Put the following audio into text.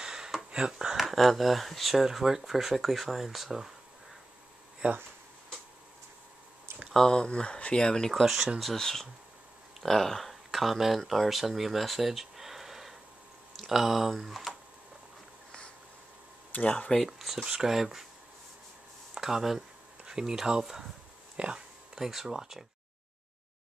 Yep, and it should work perfectly fine, so yeah. If you have any questions, just comment or send me a message. Yeah, rate, subscribe, comment if you need help. Yeah, thanks for watching.